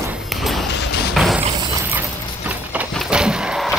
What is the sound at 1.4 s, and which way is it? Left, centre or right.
Mechanisms, centre.